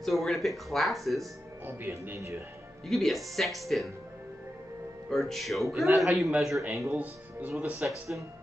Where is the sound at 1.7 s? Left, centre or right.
Right.